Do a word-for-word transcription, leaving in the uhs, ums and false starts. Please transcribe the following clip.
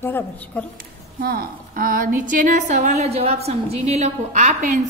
બરાબર છે, કરો. હા, નીચેના સવાલના જવાબ સમજીને લખો. આ પેન્સિલ.